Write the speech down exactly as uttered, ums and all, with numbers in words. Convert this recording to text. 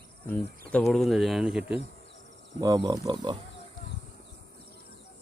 ఎంత పొడుగుంది చూడండి చెట్టు. బాబా బాబా.